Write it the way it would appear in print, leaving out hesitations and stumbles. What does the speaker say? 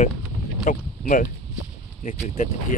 ទុកមើលនេះគឺទស្សនភាព។